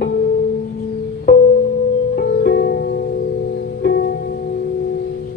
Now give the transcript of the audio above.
(no speech)